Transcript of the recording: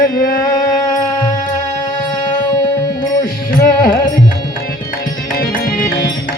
Ram Krishna Hari.